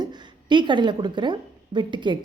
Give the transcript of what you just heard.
Tea கடையில் கொடுக்குற வெட்டு கேக்.